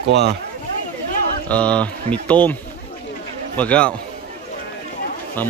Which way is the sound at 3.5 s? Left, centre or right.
Centre.